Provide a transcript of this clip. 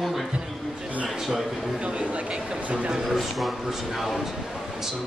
My Tony Boots tonight so I could move the so we get very strong personalities. And some.